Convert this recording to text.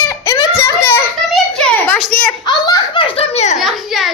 Ümid çıxdı. Başlamayıb ki. Başlayıb. Allah başlamıyor. Yaxşı.